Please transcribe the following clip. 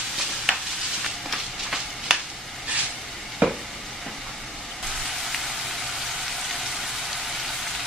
(no speech)